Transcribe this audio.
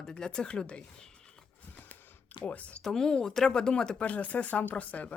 Для цих людей. Ось. Тому треба думати перш за все сам про себе.